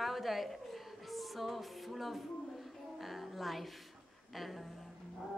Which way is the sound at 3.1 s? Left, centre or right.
Centre.